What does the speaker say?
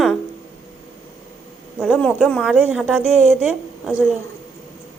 বলে মোকে মারে ঝাঁটা দিয়ে এ দে আসলে।